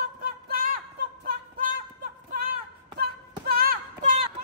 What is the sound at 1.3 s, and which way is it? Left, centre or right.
Music, right.